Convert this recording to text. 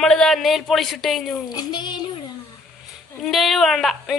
നമ്മളിതാ nail polish ഇട്ട് കഴിഞ്ഞു. എന്റെ കയ്യിൽ വിടണോ? എന്റെ കയ്യിൽ വേണ്ട.